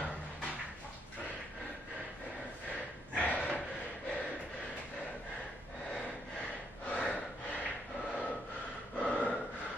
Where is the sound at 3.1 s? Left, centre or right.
Left.